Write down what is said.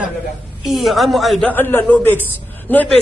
Iya, amo ai dan Allah no vex. No vex.